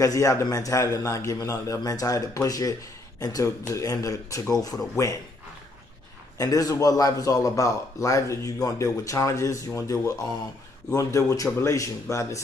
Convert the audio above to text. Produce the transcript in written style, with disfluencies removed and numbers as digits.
Because he had the mentality of not giving up, the mentality to push it and to go for the win. And this is what life is all about. Life, you're gonna deal with challenges, you're gonna deal with tribulation, but at the